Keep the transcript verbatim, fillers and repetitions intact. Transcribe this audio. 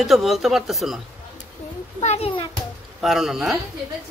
তো বলতে পারতেছো না? পারি না তো। পারো না না?